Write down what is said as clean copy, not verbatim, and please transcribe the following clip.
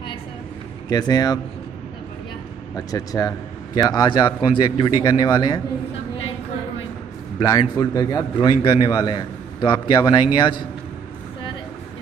Hi sir. कैसे हैं आप? सब बढ़िया। अच्छा, क्या आज आप कौन सी एक्टिविटी करने वाले हैं? Sir, blindfold drawing. Blind fold करके आप ड्राइंग करने वाले हैं, तो आप क्या बनाएंगे आज? सर।